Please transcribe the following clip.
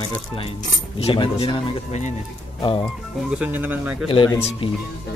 Microspline. Hindi siya Hindi naman microspline yan eh. Oo. Kung gusto niyo naman microspline. 11 speed.